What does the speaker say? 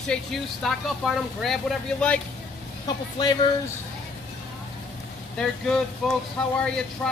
Appreciate you. Stock up on them. Grab whatever you like. A couple flavors. They're good, folks. How are you? Try.